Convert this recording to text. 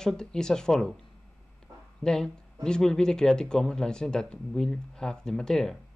Result is as follows. Then this will be the Creative Commons license that will have the material.